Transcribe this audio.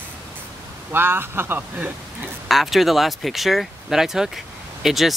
Wow. After the last picture that I took, it just